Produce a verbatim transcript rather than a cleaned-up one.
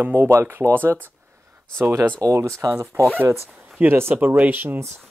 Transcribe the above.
A mobile closet. So it has all these kinds of pockets. Here there's separations.